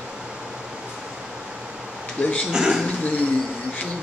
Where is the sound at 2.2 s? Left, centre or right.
Left.